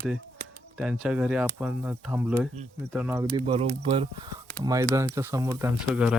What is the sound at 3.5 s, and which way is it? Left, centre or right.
Speech, centre.